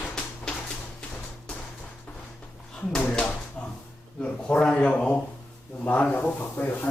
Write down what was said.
한골이라. 이걸 고란이라고 말하고 바꿔요.